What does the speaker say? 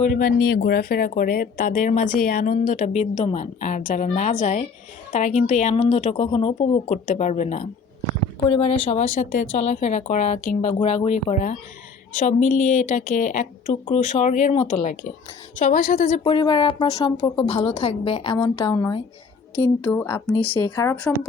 পরিবার নিয়ে ঘোরাফেরা করে তাদের মাঝে এই আনন্দটা বিদ্যমান, আর যারা না যায় তারা কিন্তু এই আনন্দটা কখনো উপভোগ করতে পারবে না। পরিবারের সবার সাথে চলাফেরা করা কিংবা ঘোরাঘুরি করা সব মিলিয়ে এটাকে এক টুকরো স্বর্গের মতো লাগে। সবার সাথে যে পরিবারে আপনার সম্পর্ক ভালো থাকবে এমনটাও নয়, কিন্তু আপনি সেই খারাপ সম্পর্ক।